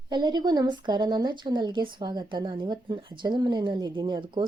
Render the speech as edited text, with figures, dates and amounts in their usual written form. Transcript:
ಎಲ್ಲರಿಗೂ ನಮಸ್ಕಾರ, ನನ್ನ ಚಾನಲ್ಗೆ ಸ್ವಾಗತ. ನಾನಿವತ್ತು ನನ್ನ ಅಜ್ಜನ ಮನೆಯಲ್ಲಿದ್ದೀನಿ. ಅದಕ್ಕೋಸ್ಕರ.